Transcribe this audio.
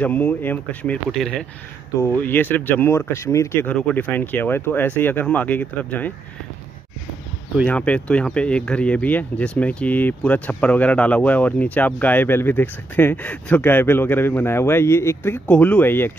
जम्मू एवं कश्मीर कुटीर है। तो ये सिर्फ जम्मू और कश्मीर के घरों को डिफाइन किया हुआ है। तो ऐसे ही अगर हम आगे की तरफ जाएँ तो यहाँ पे एक घर ये भी है जिसमें कि पूरा छप्पर वगैरह डाला हुआ है और नीचे आप गाय बैल भी देख सकते हैं। तो गाय बैल वगैरह भी बनाया हुआ है। ये एक तरह की कोहलू है ये।